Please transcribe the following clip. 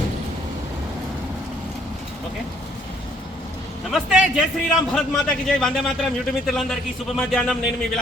Okay, నమస్తే, జై శ్రీరామ్, భరత్ మాతాకి జై, వందే మాతరం. యూట్యూబ్ మిత్రులందరికీ శుభ మధ్యాహ్నం. నేను మీ.